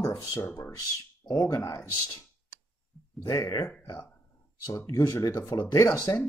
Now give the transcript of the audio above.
Of servers organized there. So usually for the data center.